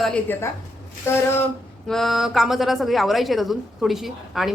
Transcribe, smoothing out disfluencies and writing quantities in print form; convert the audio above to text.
आली होती आता. तर कामं जरा सगळी आवरायची आहेत अजून थोडीशी आणि.